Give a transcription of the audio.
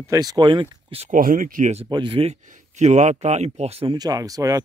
Tá escorrendo aqui, ó. Você pode ver que lá tá empoçando muita água. Você olhar.